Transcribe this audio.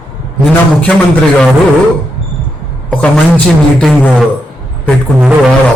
నిన్న ముఖ్యమంత్రి గారు ఒక మంచి మీటింగ్ పెట్టుకున్నారు.